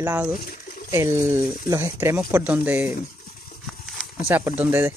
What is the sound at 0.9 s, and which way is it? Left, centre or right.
Speech, centre.